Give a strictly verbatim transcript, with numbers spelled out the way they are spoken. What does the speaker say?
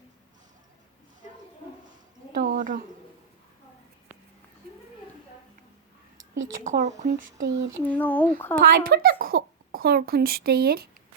Doğru. Hiç korkunç değil. No. Piper da ko- korkunç değil.